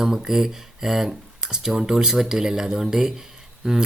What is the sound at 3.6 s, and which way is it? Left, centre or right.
Speech, right.